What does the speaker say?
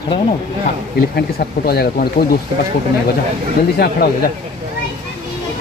खड़ा हो ना, हाँ, एलिफेंट के साथ फोटो आ जाएगा तुम्हारे, कोई दोस्त के पास फोटो नहीं होगा। जा जल्दी से यहाँ खड़ा हो जा।